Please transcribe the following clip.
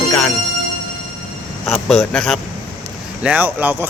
การ เปิดนะครับ แล้วเราก็